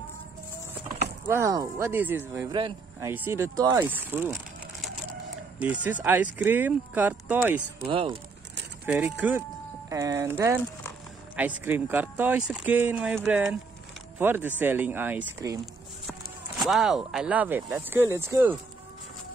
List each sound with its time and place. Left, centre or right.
1.3 s speech: centre
5.9 s speech: centre
7.8 s speech: right
8.8 s speech: centre